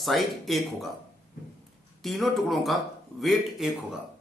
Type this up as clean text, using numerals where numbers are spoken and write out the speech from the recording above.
Size एक होगा, तीनों टुकड़ों का वेट एक होगा।